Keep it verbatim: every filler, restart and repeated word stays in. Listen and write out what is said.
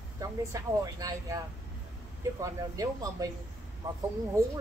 Trong cái xã hội này, chứ còn nếu mà mình mà không hú.